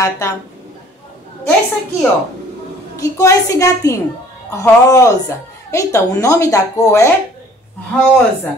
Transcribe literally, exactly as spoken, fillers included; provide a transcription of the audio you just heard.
Esse aqui, ó. Que cor é esse gatinho? Rosa. Então, o nome da cor é rosa.